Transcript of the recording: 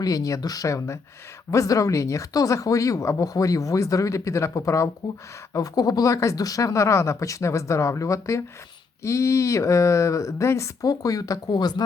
Душевне. Виздоровлення. Хто захворів або хворів, виздоровіє, піде на поправку. В кого була якась душевна рана, почне виздоравлювати. І день спокою такого,